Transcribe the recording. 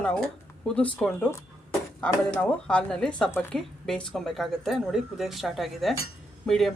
ನಾವು ಕುದಿಸ್ಕೊಂಡು ಆಮೇಲೆ ನಾವು ಹಾಲಿನಲ್ಲಿ ಸಬ್ಬಕ್ಕಿ ಬೇಯಿಸ್ಕೊಬೇಕಾಗತ್ತೆ. ನೋಡಿ, ಕುದಿಯೋಕ್ಕೆ ಸ್ಟಾರ್ಟ್ ಆಗಿದೆ. ಮೀಡಿಯಮ್.